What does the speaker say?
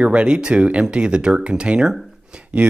You're ready to empty the dirt container. You